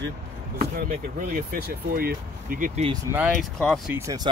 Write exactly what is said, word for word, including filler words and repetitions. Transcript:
It's gonna make it really efficient for you. You get these nice cloth seats inside.